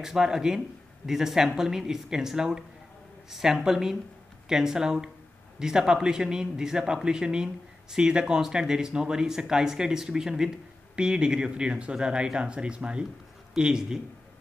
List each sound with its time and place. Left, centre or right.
0.0 s speech: centre